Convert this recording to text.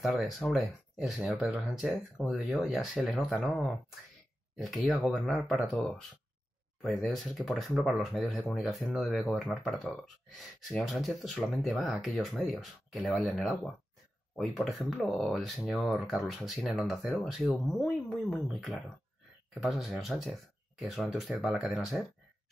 Tardes. Hombre, el señor Pedro Sánchez, como digo yo, ya se le nota, ¿no? El que iba a gobernar para todos. Pues debe ser que, por ejemplo, para los medios de comunicación no debe gobernar para todos. El señor Sánchez solamente va a aquellos medios que le valen el agua. Hoy, por ejemplo, el señor Carlos Alsina en Onda Cero ha sido muy, muy, muy, muy claro. ¿Qué pasa, señor Sánchez? ¿Que solamente usted va a la cadena SER?